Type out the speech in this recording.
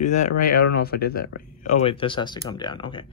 Do that right? I don't know if I did that right. Oh wait, this has to come down. Okay.